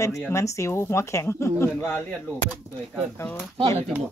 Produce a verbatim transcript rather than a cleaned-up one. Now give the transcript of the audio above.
เป็นเหมือนสิวหัวแข็ง เอิ้นว่าเรียนรู้ไปโดยการ เขา พ่อละติลูก